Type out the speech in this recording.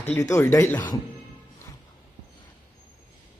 থাকলে তো ওইটাই লাভ।